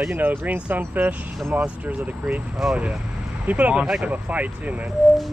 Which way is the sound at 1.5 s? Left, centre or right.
Right.